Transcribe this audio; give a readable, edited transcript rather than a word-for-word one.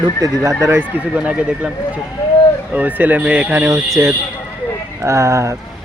ঢুকতে দিবে। আদারওয়াইজ কিছুক্ষণ আগে দেখলাম কিছু ছেলে মেয়ে এখানে হচ্ছে।